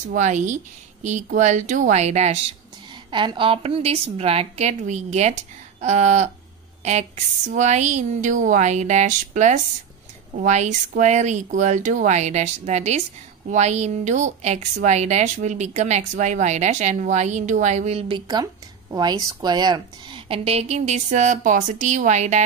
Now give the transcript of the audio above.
Y equal to y dash. And open this bracket, we get xy into y dash plus y square equal to y dash. That is, y into xy dash will become xy y dash and y into y will become y square. And taking this positive y dash.